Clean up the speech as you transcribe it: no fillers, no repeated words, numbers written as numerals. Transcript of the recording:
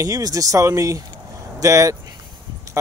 He was just telling me that.